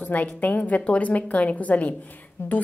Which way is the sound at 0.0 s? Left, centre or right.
Left.